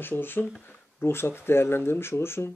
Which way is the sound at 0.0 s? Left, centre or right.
Left.